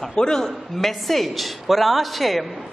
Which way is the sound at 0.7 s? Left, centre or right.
Centre.